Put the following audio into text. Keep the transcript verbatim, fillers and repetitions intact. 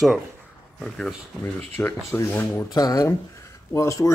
So I guess let me just check and see one more time whilst we're